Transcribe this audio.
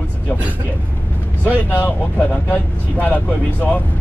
子就不见。所以呢，我可能跟其他的贵宾说。